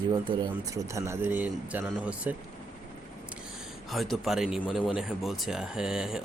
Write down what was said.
জীবন্ত শ্রদ্ধা না জানিয়ে জানানো হচ্ছে। হয়তো পারেনি, মনে মনে বলছে, হ্যাঁ।